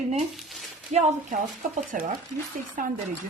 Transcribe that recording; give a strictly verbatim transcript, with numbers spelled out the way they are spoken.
Yağlı kağıt kapatarak yüz seksen derece.